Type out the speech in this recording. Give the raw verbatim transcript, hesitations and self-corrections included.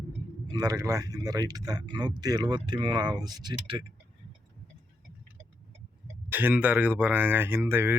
இந்த இருக்குல்ல, இந்த ரைட்டு தான் நூற்றி எழுபத்தி மூணாவது ஸ்ட்ரீட்டு. இந்த இருக்குது பாருங்க இந்த வீடு.